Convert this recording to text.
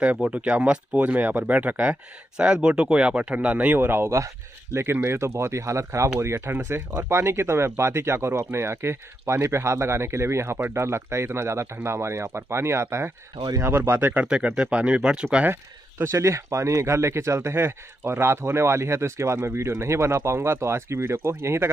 हैं बोटू क्या मस्त पोज में यहाँ पर बैठ रखा है। शायद बोटू को यहाँ पर ठंडा नहीं हो रहा होगा, लेकिन मेरी तो बहुत ही हालत ख़राब हो रही है ठंड से। और पानी की तो मैं बात ही क्या करूँ, अपने यहाँ के पानी पे हाथ लगाने के लिए भी यहाँ पर डर लगता है, इतना ज़्यादा ठंडा हमारे यहाँ पर पानी आता है। और यहाँ पर बातें करते करते पानी भी बढ़ चुका है। तो चलिए पानी घर लेके चलते हैं, और रात होने वाली है तो इसके बाद मैं वीडियो नहीं बना पाऊँगा। तो आज की वीडियो को यहीं तक।